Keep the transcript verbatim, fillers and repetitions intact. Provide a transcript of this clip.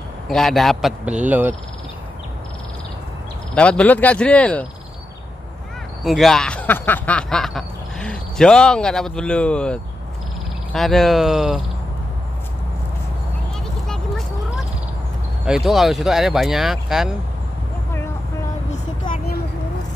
Nggak dapat belut. Dapat belut nggak, Jril? Nggak. Jong nggak dapat belut. Aduh. Airnya dikit lagi mau surut. Oh, itu kalau situ airnya banyak kan? Ya kalau kalau di situ airnya mau surut.